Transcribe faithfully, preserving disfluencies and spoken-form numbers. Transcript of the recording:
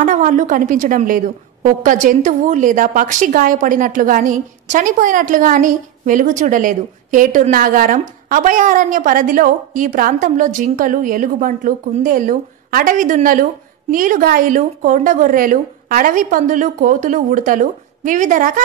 ఆనవాళ్లు కనిపించడం లేదు. ఒక్క జంతువు లేదా పక్షి గాయపడినట్లుగాని చనిపోయినట్లుగాని వెలుగు చూడలేదు. ఏటూరు నాగారం అభయారణ్య పరిధిలో ఈ ప్రాంతంలో జింకలు, ఎలుగుబంట్లు, కుందేళ్లు, అడవి దున్నలు, నీలుగాయలు, కొండగొర్రెలు, అడవి పందులు, కోతులు, ఉడతలు వివిధ రకాల.